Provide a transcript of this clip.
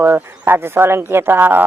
રાજુ સોલંકીએ તો.